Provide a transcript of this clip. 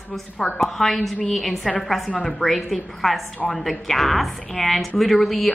Supposed to park behind me. Instead of pressing on the brake, they pressed on the gas and literally